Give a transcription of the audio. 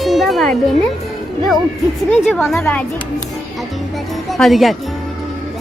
Var benim ve o bitirince bana verecekmiş. Hadi gel.